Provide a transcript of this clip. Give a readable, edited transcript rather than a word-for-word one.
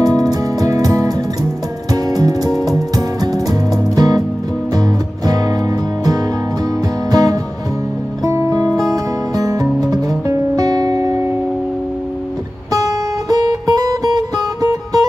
(no speech)